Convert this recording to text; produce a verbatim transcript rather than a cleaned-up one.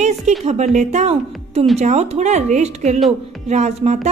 इसकी खबर लेता हूँ, तुम जाओ थोड़ा रेस्ट कर लो। राजमाता।